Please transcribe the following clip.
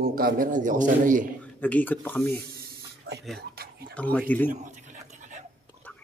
Camera, hindi ako sanay eh. Nag-iikot pa kami eh. Ay, ayan. Putang madilim. Teka lang, teka lang.